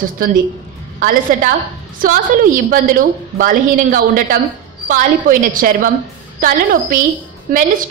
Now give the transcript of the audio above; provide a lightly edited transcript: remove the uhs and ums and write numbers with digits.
వస్తుంది. అలసట, శ్వాసలో ఇబ్బందులు, బలహీనంగా ఉండటం, పాలిపోయిన చర్మం, తలనొప్పి,